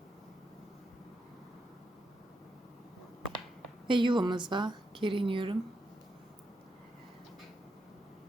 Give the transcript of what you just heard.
Ve yuvamıza geri iniyorum.